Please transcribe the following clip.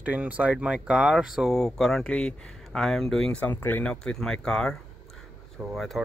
Inside my car. So currently I am doing some cleanup with my car, so I thought.